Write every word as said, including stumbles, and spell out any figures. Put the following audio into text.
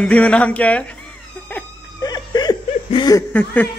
हिंदी में नाम क्या है?